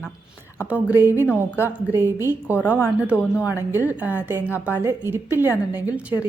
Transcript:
അപ്പോൾ ഗ്രേവി നോക്കുക. ഗ്രേവി കുറവാണെന്ന് തോന്നുവാണെങ്കിൽ തേങ്ങാപ്പാൽ ഇരിപ്പില്ല എന്നുണ്ടെങ്കിൽ ചെറിയ